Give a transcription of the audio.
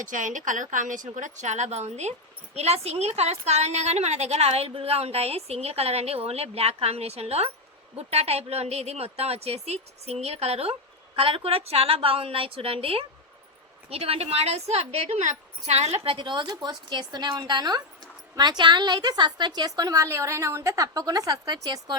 వచ్చాయండి. Colour combination కూడా చాలా బాగుంది. ఇలా సింగిల్ కలర్స్ కావాలన్నా కానీ మన దగ్గర అవైలబుల్గా ఉంటాయి. సింగిల్ కలర్ అండి, ఓన్లీ బ్లాక్ కాంబినేషన్లో బుట్టా టైప్లో అండి. ఇది మొత్తం వచ్చేసి single colour. Colour కూడా చాలా బాగున్నాయి చూడండి. ఇటువంటి మోడల్స్ అప్డేట్ మన ఛానల్లో ప్రతిరోజు పోస్ట్ చేస్తూనే ఉంటాను. మన ఛానల్ అయితే సబ్స్క్రైబ్ చేసుకొని వాళ్ళు ఎవరైనా ఉంటే తప్పకుండా సబ్స్క్రైబ్ చేసుకోండి.